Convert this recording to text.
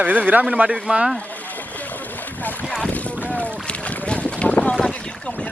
இது விராமீன் மாட்டிருக்குமா?